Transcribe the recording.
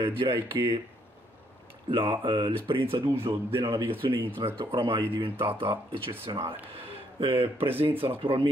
Direi che l'esperienza d'uso della navigazione internet oramai è diventata eccezionale. Presenza naturalmente.